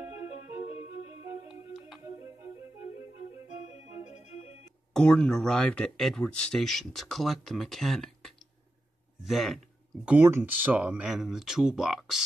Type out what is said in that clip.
Gordon arrived at Edwards Station to collect the mechanic. Then, Gordon saw a man in the toolbox.